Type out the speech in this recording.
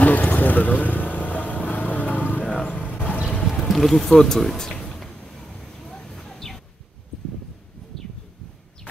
Not cold at all. Yeah, I'm looking forward to it.